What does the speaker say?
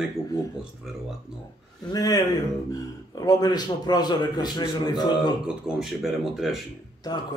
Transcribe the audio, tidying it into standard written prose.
Neku glupost, verovatno. Ne, lomili smo prozore kad smo igrali fudbal. Kod komšije beremo trešnje. Tako.